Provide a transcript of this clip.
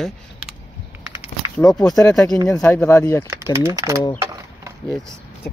लोग पूछते रहते हैं कि इंजन साइज बता दिया करिए, तो ये।